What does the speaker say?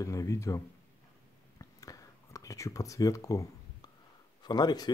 Отдельное видео. Отключу подсветку. Фонарик.